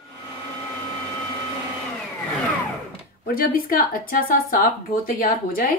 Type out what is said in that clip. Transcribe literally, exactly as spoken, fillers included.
और जब इसका अच्छा सा सॉफ्ट डो तैयार हो जाए।